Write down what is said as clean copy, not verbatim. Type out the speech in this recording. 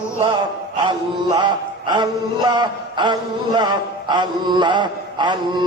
আল্লাহ আল্লাহ আল্লাহ আল্লাহ আল্লাহ।